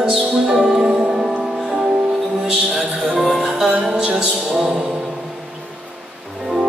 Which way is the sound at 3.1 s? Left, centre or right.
Right.